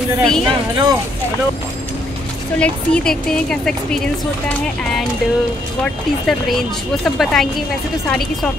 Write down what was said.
Hello hello. So let's see, देखते हैं कैसा एक्सपीरियंस होता है and what is the range, वो सब बताएंगे। वैसे तो साड़ी की शॉप।